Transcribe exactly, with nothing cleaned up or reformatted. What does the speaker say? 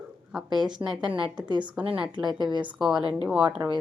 ఆ పేస్ట్ని అయితే నెట్ తీసుకుని నెట్లో అయితే వేసుకోవాలండి వాటర్ వేసి.